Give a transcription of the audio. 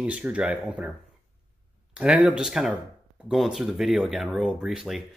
Screwdriver opener. And I ended up just kind of going through the video again real briefly.